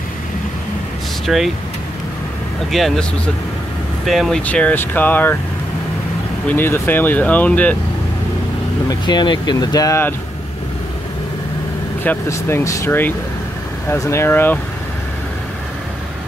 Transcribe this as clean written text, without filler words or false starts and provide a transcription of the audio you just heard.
Straight. Again, this was a family cherished car. We knew the family that owned it, the mechanic and the dad kept this thing straight as an arrow.